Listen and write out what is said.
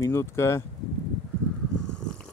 Minutkę.